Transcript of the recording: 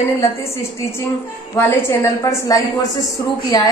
मैंने लतिश स्टिचिंग वाले चैनल पर सिलाई कोर्स शुरू किया है।